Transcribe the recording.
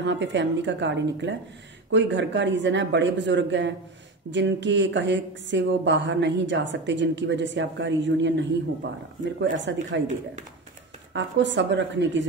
यहाँ पे फैमिली का कार्ड ही निकला है। कोई घर का रीज़न है, बड़े बुजुर्ग हैं जिनके कहे से वो बाहर नहीं जा सकते, जिनकी वजह से आपका रीयूनियन नहीं हो पा रहा, मेरे को ऐसा दिखाई दे रहा है। आपको सब्र रखने की।